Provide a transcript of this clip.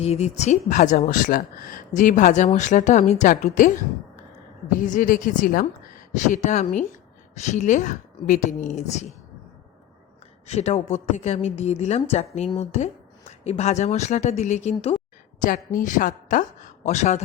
দিয়ে দিচ্ছি ভাজা মশলা। যেই ভাজা মশলাটা আমি চাটুতে ভেজে রেখেছিলাম সেটা আমি শিলে বেটে নিয়েছি, সেটা ওপর থেকে আমি দিয়ে দিলাম চাটনির মধ্যে। এই ভাজা মশলাটা দিলে কিন্তু চাটনির স্বাদটা অসাধারণ।